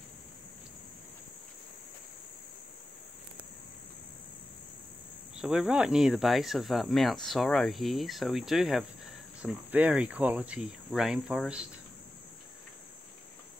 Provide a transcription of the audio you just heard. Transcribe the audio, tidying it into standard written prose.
So we're right near the base of Mount Sorrow here, so we do have some very quality rainforest.